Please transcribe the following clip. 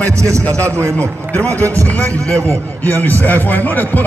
Mightiest that no enough. Jeremiah 29:11. He and he said, for I know the thought.